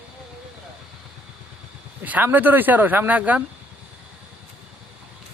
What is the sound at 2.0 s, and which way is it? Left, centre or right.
Speech, right.